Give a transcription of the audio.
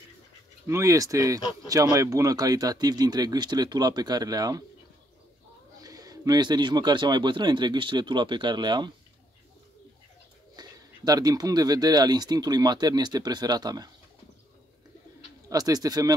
Nu este cea mai bună calitativ dintre gâștele Tula pe care le am. Nu este nici măcar cea mai bătrână dintre gâștele Tula pe care le am. Dar din punct de vedere al instinctului matern este preferata mea. Asta este femela.